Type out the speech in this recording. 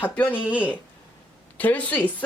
답변이 될 수 있어.